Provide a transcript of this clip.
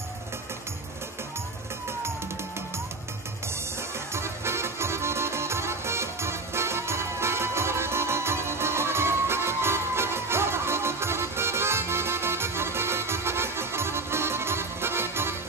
(no speech)